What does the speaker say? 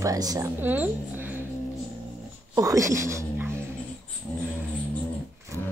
Pasa? Uy.